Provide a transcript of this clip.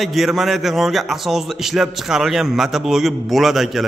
Germaniya texnologiya asosida ishlab chiqarilgan motoblogi bo'ladi, akalar.